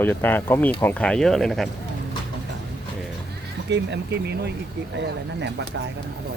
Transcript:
โตโยต้าก็มีของขายเยอะเลยนะครับ ของขาย เออ เมื่อกี้มีนู่นอีกไอ้อะไรนั่นแหนมปลากายก็น่าอร่อย.